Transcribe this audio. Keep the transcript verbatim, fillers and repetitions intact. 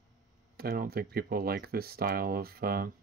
I don't think people like this style of uh,